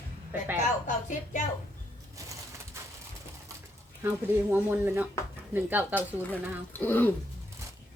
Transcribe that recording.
แปด 89 90เจ้า เฮาพอดีหัวมนเลยเนาะ1990เลยนะเฮา